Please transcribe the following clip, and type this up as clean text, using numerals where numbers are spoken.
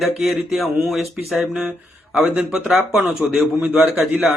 કાયદાકીય રીતે હું એસપી સાહેબને આવેદનપત્ર આપવાનો છું, દેવભૂમિ દ્વારકા જિલ્લા.